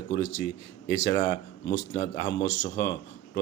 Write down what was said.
করেছি। এছাড়া মুসনাদ আহমদ সহ।